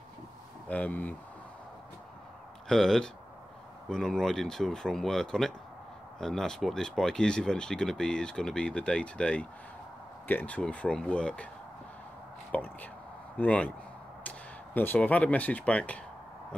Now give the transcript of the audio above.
heard when I'm riding to and from work on it. And that's what this bike is eventually going to be, is going to be the day-to-day getting to and from work bike. Right. Now, so I've had a message back.